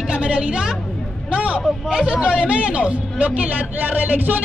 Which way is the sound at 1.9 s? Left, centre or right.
Centre.